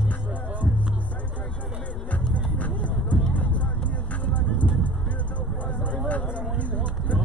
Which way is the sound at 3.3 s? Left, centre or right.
Left.